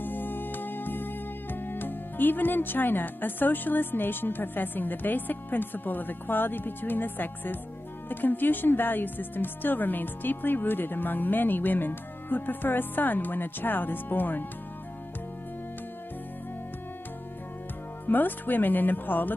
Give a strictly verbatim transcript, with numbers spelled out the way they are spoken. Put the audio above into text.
Even in China, a socialist nation professing the basic principle of equality between the sexes, the Confucian value system still remains deeply rooted among many women who would prefer a son when a child is born. Most women in Nepal look